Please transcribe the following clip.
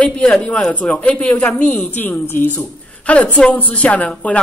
ABA 的另外一个作用，ABA 又叫逆境激素，它的作用之下呢，会让。